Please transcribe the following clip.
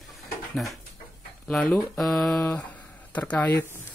Nah, lalu terkait